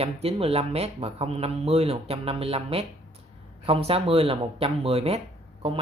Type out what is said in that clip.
195m và 050 là 155m, 060 là 110m. Con.